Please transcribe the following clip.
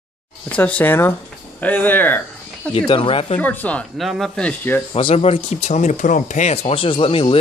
What's up, Santa? Hey there. You done wrapping? Shorts on. No, I'm not finished yet. Why does everybody keep telling me to put on pants? Why don't you just let me live?